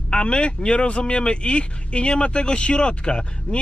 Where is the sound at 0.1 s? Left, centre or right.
Left.